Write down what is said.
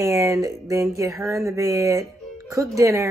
And then get her in the bed, cook dinner.